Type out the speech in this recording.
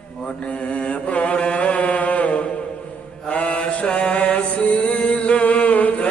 মনে বড় আশা ছিল।